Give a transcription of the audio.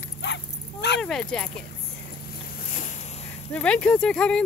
A lot of red jackets. The redcoats are coming.